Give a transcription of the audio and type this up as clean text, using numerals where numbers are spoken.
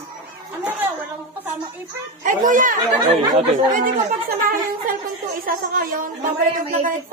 Ano kaya? Walang kasamang ipit. Ay, kuya! Ay, ate. Pwede ko pagsamahan yung cellphone ko isa sa kayon. Babalik ko na kahit.